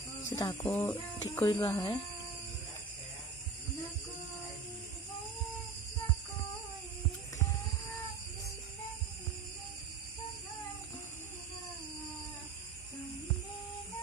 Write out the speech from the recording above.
তাৰপিছত আকৌ ঠিক কৰি লোৱা হয়।